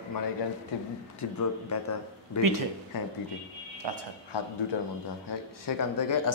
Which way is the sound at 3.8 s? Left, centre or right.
Right.